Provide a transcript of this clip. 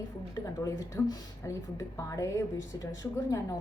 Food control ചെയ്തിട്ടും അല്ലെങ്കിൽ food പാടേ ഉപേക്ഷിച്ചിട്ടും ഷുഗർ ഞാൻ.